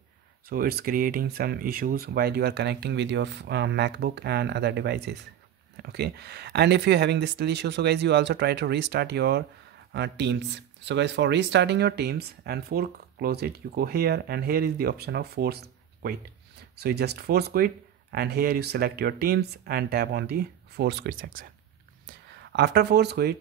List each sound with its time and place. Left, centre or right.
0.5 s speech: right